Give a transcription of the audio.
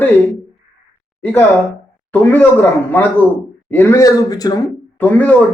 ఇక తొమ్మిదో గ్రహం మనకు 8 చూపించినాము. తొమ్మిదో.